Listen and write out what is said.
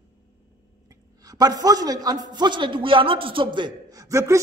But unfortunately, we are not to stop there. The Christian